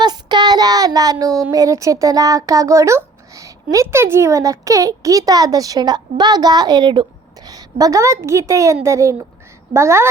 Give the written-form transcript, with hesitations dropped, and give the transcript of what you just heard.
ನಮಸ್ಕಾರ, ನಾನು ಮೇರುಚೇತನ ಕಾಗೋಡು. ನಿತ್ಯ ಜೀವನಕ್ಕೆ ಗೀತಾದರ್ಶನ ಭಾಗ 2. ಭಗವದ್ಗೀತೆ ಎಂದರೇನು?